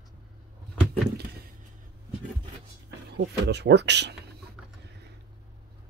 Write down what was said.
Hopefully this works.